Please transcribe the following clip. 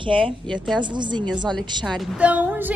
quer. E até as luzinhas, olha que charme. Então,